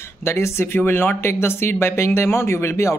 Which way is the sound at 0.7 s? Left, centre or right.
Left.